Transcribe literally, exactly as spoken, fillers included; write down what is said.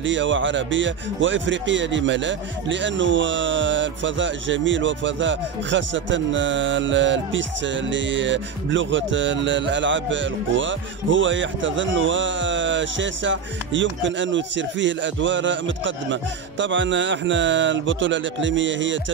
وعربية وإفريقية، لما لا، لأنه الفضاء جميل وفضاء خاصة ال piste اللي بلغة الألعاب القوى هو يحتضن وشاسع، يمكن أنه تصير فيه الأدوار متقدمة. طبعا إحنا البطولة الإقليمية هي.